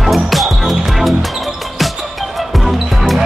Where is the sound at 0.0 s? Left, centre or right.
Centre.